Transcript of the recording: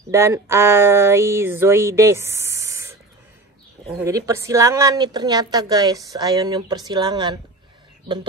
Dan Aizoides. Jadi persilangan nih ternyata guys, Aeonium persilangan. Bentuk.